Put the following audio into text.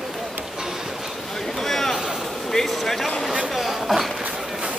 윤호야, 베이스 잘 잡으면 된다.